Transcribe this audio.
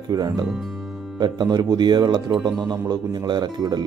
വിടേണ്ടത്. പെട്ടെന്നൊരു പുതിയ വെള്ളത്തിലോട്ടൊന്നും നമ്മൾ കുഞ്ഞുങ്ങളെ ഇറക്കി വിടല്ല.